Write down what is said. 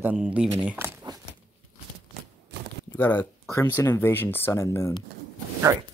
Then Leavanny. You got a Crimson Invasion Sun and Moon. Alright.